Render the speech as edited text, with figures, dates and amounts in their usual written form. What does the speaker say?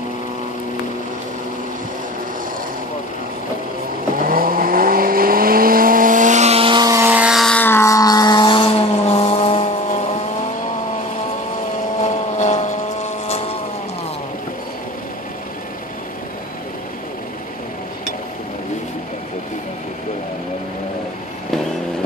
(no speech)